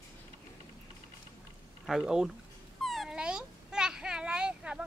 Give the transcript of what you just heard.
ហៅអូន លេងណែហាលេង។